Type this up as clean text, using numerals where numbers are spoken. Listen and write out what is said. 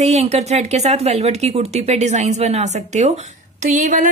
ही anchor thread के साथ velvet की कुर्ती पे डिजाइन बना सकते हो। तो ये वाला।